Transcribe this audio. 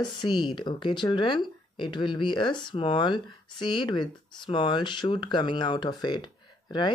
Seed. Okay, children, it will be a small seed with small shoot coming out of it, right?